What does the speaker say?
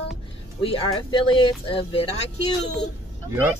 We are affiliates of vidIQ. Yep.